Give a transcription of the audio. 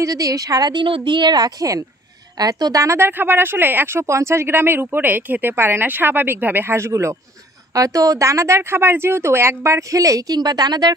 যদি সারাদিনও দিয়ে রাখেন তো দানাদার খাবার আসলে 150 গ্রামের উপরে খেতে পারে না স্বাভাবিকভাবে হাঁসগুলো। তো দানাদার খাবার যেহেতু একবার খেলেই কিংবা দানাদার